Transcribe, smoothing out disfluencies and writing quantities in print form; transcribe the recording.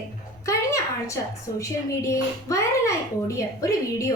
കഴിഞ്ഞ ആഴ്ച സോഷ്യൽ മീഡിയയിൽ വൈറലായി ഓടിയ ഒരു വീഡിയോ.